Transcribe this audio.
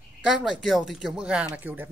Các loại kiều thì kiều mỡ gà là kiều đẹp.